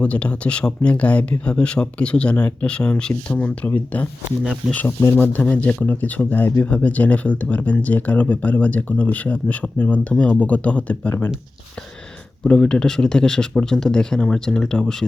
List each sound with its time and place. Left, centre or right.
0.0 s speech: centre
4.9 s speech: left
5.1 s speech: left
12.5 s speech: centre